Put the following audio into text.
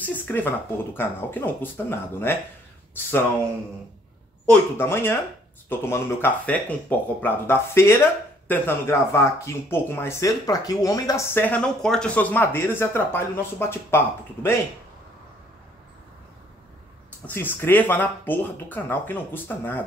Se inscreva na porra do canal, que não custa nada, né? São 8 da manhã, estou tomando meu café com pó comprado da feira, tentando gravar aqui um pouco mais cedo para que o Homem da Serra não corte as suas madeiras e atrapalhe o nosso bate-papo, tudo bem? Se inscreva na porra do canal, que não custa nada.